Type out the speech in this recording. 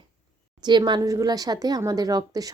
যে মানুষগুলোর সাথে আমাদের রক্তের।